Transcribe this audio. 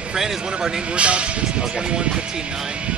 Fran is one of our named workouts. It's the 21, 15, 9.